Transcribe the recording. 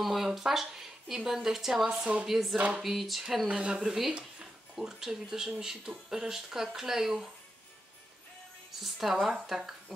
Moją twarz i będę chciała sobie zrobić hennę na brwi. Kurczę, widzę, że mi się tu resztka kleju została. Tak,